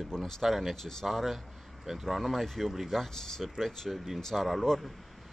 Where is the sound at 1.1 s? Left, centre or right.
Centre.